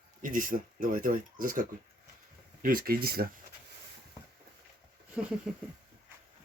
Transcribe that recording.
Иди сюда, давай, давай, заскакуй. Люська, иди сюда.